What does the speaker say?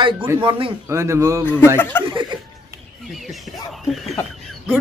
Good morning. Bye.